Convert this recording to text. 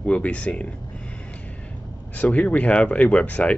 will be seen. So here we have a website.